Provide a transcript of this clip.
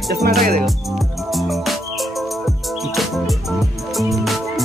चश्मा हटा के देखो।